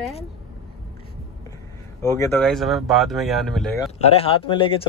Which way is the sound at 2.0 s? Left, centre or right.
Centre.